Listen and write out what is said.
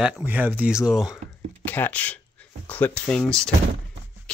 We have these little catch clip things to